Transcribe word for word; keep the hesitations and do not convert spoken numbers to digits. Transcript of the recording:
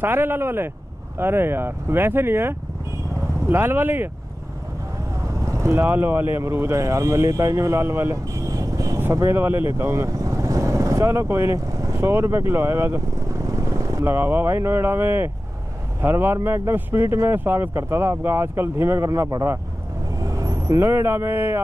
सारे लाल वाले? अरे यार वैसे नहीं है, लाल वाले ही है। लाल वाले अमरूद है यार, मैं लेता ही नहीं हूँ लाल वाले, सफ़ेद वाले लेता हूँ मैं। चलो कोई नहीं, सौ रुपये किलो है वैसे। लगा हुआ भाई नोएडा में। हर बार मैं एकदम स्पीड में स्वागत करता था आपका, आजकल धीमे करना पड़ रहा है नोएडा में।